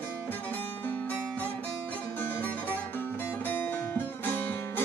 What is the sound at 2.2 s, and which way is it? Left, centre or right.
Music, left.